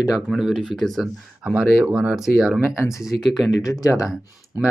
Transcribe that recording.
Document verification हमारे Varanasi ARO में NCC के कैंडिडेट ज़्यादा हैं। मैं।